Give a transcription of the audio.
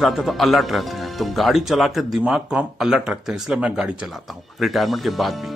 चलाते हैं तो अलर्ट रहते हैं, तो गाड़ी चला के दिमाग को हम अलर्ट रखते हैं, इसलिए मैं गाड़ी चलाता हूँ रिटायरमेंट के बाद भी।